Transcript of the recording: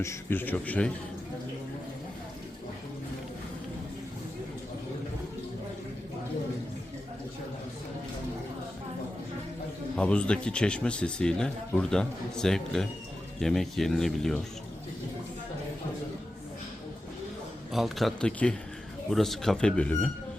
Birçok şey. Havuzdaki çeşme sesiyle burada zevkle yemek yenilebiliyor. Alt kattaki burası kafe bölümü.